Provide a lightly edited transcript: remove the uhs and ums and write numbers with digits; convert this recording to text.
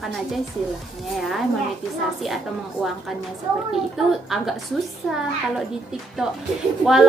Aja istilahnya ya, monetisasi atau menguangkannya seperti itu agak susah kalau di TikTok.